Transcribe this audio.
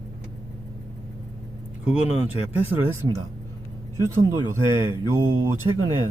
그거는 제가 패스를 했습니다. 휴스턴도 요새 요 최근에